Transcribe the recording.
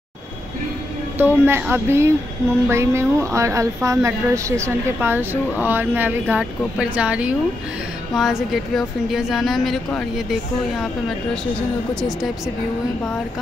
तो मैं अभी मुंबई में हूँ और alpha metro station के पास हूँ और मैं अभी घाटकोपर जा रही हूँ। वहाँ से गेटवे ऑफ इंडिया जाना है मेरे को। और ये देखो यहाँ पे मेट्रो स्टेशन का कुछ इस टाइप से व्यू है बाहर का।